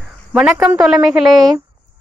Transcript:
வணக்கம் தோழமைகளே.